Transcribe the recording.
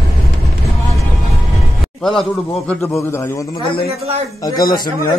पहला तो डुबो, फिर डुबो के दिखाई दूंगा तुम्हें। गल्ला लहसुन नहीं।